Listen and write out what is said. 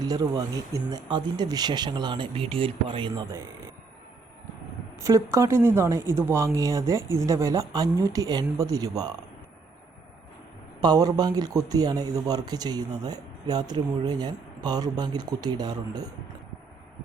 Killer വാങ്ങി. ഇന്ന് അതിന്റെ വിശേഷങ്ങളാണ് വീഡിയോയിൽ പറയുന്നത്. ഫ്ലിപ്കാർട്ടിൽ നിന്നാണ് ഇത് വാങ്ങിയത്. ഇതിന്റെ വില 580 രൂപ. പവർ ബാങ്കിൽ കുത്തിയാണ് ഇത് വർക്ക് ചെയ്യുന്നത്. രാത്രി മുഴുവൻ ഞാൻ പവർ ബാങ്കിൽ കുത്തിയിടാറുണ്ട്.